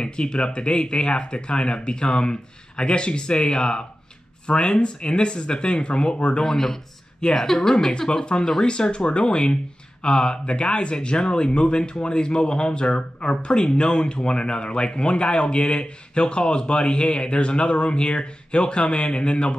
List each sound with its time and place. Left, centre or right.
0.0 s speech: left
6.4 s a woman's voice: centre
8.8 s speech: left